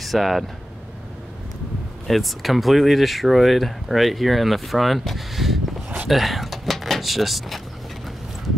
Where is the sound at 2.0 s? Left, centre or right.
Centre.